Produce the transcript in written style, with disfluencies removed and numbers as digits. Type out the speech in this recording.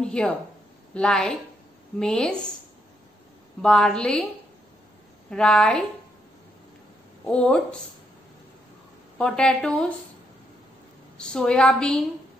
Here, like maize, barley, rye, oats, potatoes, soybean.